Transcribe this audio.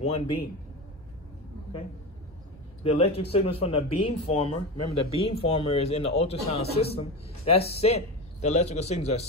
One beam. Okay. The electric signals from the beamformer, remember the beamformer is in the ultrasound system, that's sent, the electrical signals are